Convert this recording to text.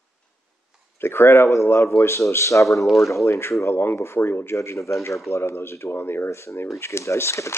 They cried out with a loud voice, O sovereign Lord, holy and true, how long before you will judge and avenge our blood on those who dwell on the earth? And they reached good. Did I skip a